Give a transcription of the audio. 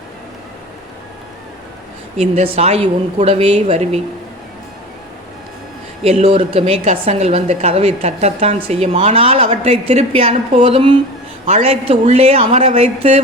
இந்த சாயி உன் கூடவே வருவேன். எல்லோருக்குமே கஷ்டங்கள் வந்து கதவை தட்டத்தான் செய்யும். ஆனால் அவற்றை திருப்பி அனுப்புவதும் அழைத்து உள்ளே அமர வைத்து.